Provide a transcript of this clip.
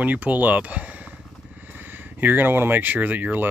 When you pull up, you're going to want to make sure that you're level.